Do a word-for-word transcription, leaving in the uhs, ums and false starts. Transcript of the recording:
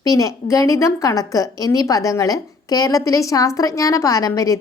പിന്നെ ഗണിതം, കണക്ക് എന്നീ പദങ്ങൾ കേരളത്തിലെ ശാസ്ത്രജ്ഞാന പാരമ്പര്യ.